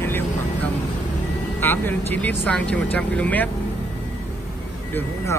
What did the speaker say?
Nhiên liệu khoảng tầm 8 đến 9 lít xăng trên 100 km. Đường hỗn hợp.